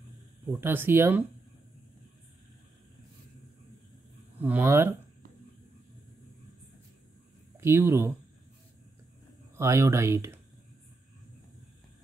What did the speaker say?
Potassium mercuro iodide.